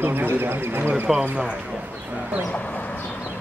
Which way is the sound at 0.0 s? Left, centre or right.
Right.